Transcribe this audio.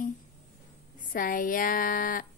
Saya